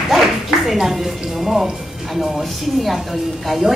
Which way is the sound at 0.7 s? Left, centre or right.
Centre.